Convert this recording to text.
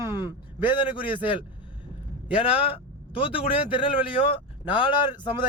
வேதனைக்குரிய செயல். ஏன்னா தூத்துக்குடியும் திருநெல்வேலியும் நாடார் சமுதாய.